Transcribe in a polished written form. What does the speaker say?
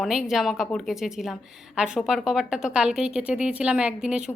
অনেক জামা কাপড় কেচেছিলাম। আর সোফার কভারটা তো কালকেই কেচে দিয়েছিলাম, একদিনে।